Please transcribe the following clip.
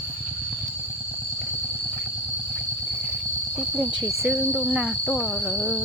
Tib pliag ntshis xwb ntuj nag tuaj lawm.